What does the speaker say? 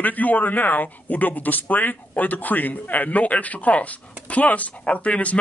But if you order now, we'll double the spray or the cream at no extra cost. Plus, our famous